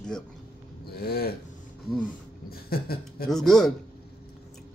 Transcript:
Yep. Yeah. It's good.